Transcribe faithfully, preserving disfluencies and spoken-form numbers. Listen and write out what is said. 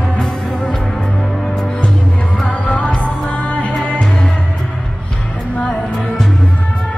If I lost my head and my